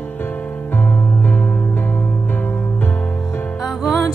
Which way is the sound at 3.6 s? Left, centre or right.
Centre.